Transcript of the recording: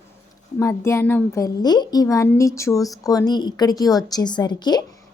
మధ్యాహ్నం వెళ్ళి ఇవన్నీ చూసుకొని ఇక్కడికి వచ్చేసరికి.